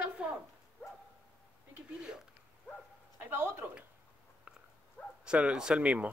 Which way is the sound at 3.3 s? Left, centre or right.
Right.